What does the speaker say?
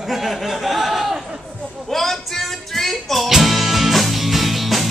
1, 2, 3, 4.